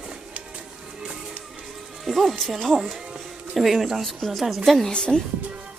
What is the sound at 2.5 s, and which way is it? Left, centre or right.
A woman's voice, centre.